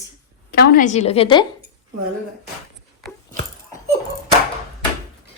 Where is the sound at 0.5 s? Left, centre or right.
Left.